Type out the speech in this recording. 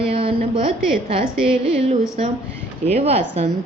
બધે થાશે લીલું સમ. એવા સંત.